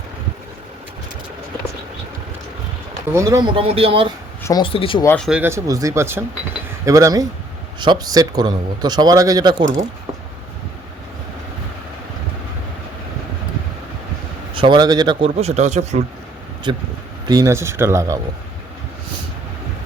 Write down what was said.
তো বন্ধুরা, মোটামুটি আমার সমস্ত কিছু ওয়াশ হয়ে গেছে, বুঝতেই পারছেন। এবার আমি সব সেট করে নেবো। তো সবার আগে যেটা করব সেটা হচ্ছে ফ্লুট যে পিন আছে সেটা লাগাবো।